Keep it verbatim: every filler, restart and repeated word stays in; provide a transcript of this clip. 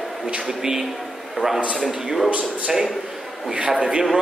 Which would be around seventy euros, I would say. We have the veal.